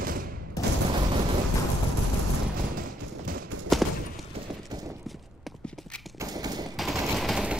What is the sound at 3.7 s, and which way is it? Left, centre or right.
Clip-clop, centre.